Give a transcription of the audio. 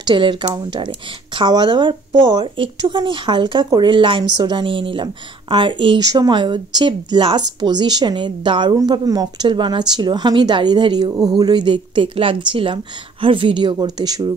মকটেলের কাউন্টারে। খাওয়া দাওয়ার পর একটুখানি হালকা করে লাইম সোডা নিয়ে নিলাম। আর এই সময় হচ্ছে লাস্ট পজিশনে দারুণভাবে মকটেল বানাচ্ছিল, আমি দাঁড়িয়ে দাঁড়িয়ে ওগুলোই দেখতে লাগছিলাম আর ভিডিও করতে শুরু।